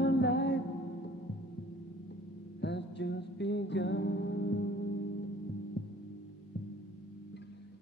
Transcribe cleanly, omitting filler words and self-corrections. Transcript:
Life has just begun.